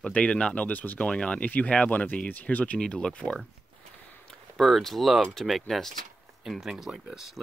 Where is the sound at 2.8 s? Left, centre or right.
Centre.